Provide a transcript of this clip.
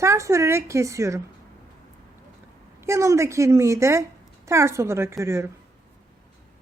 Ters örerek kesiyorum. Yanındaki ilmeği de ters olarak örüyorum.